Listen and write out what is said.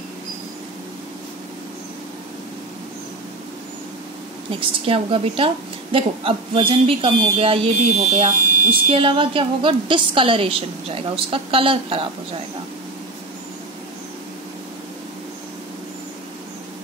Next क्या होगा बेटा, देखो अब वजन भी कम हो गया, ये भी हो गया, उसके अलावा क्या होगा, डिस्कलरेशन हो जाएगा, उसका कलर खराब हो जाएगा।